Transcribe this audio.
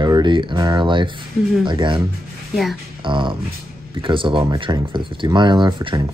Priority in our life again. Yeah. Because of all my training for the 50 miler, for training.